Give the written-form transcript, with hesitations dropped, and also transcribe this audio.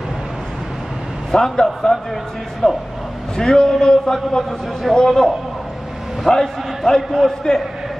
3月31日の主要農作物種子法の廃止に対抗して。